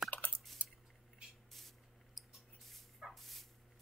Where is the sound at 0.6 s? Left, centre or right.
Right.